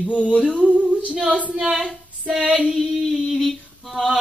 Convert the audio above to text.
Budućnost ne se divi.